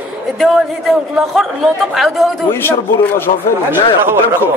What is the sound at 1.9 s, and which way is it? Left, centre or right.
Speech, centre.